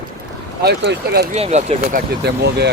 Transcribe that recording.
Ale to już teraz wiem, dlaczego takie te młode.